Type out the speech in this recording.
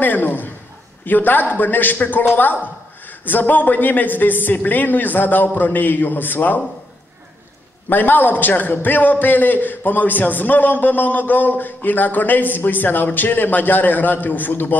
Юдак бы не шпекуловав, забыв бы німець дисципліну і згадав про неї югослав. Май мало б чехы пиво пили, помыв ся з мылом бы монгол, і наконець бы ся навчили мадяры грати у футбол.